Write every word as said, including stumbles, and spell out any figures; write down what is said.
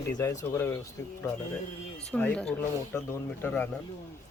Designs वगैरे व्यवस्थित राहणार आहे. हाही सुंदर. पूर्ण मोठा दोन मीटर राहणार.